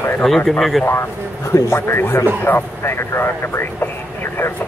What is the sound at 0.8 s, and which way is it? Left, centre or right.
Speech, left.